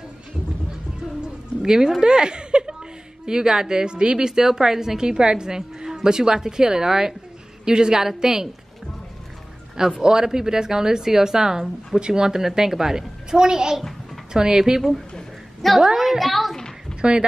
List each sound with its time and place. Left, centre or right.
1.6 s a woman's voice: centre
4.4 s a woman's voice: centre
10.0 s a woman's voice: right
15.8 s a woman's voice: centre
17.0 s speech: right